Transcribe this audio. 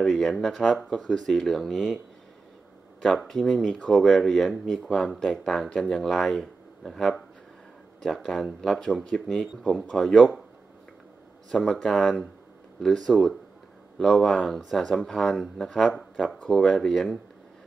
Variance นะครับ ก็คือสีเหลืองนี้ กับที่ไม่มี covariance มีความแตกต่างกันอย่างไรนะครับ จากการรับชมคลิปนี้ผมขอยก สมการหรือสูตรระหว่างสหสัมพันธ์นะครับกับ covariance.